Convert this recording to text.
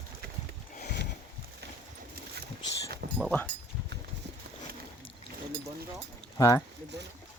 Oops, bawa. Libon ko. Ha? Libon.